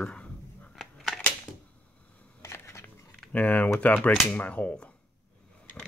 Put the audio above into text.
And without breaking my hold.